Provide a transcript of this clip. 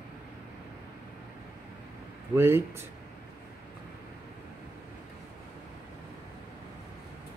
Wait.